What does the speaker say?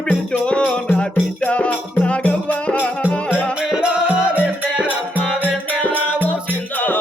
బిడ్డో నా బిడ్డ నాగవ్వా. వెన్నెలో వెన్నెలమ్మ వెన్నెల పూసిందో.